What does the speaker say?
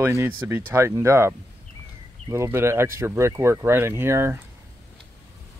Really needs to be tightened up. A little bit of extra brickwork right in here.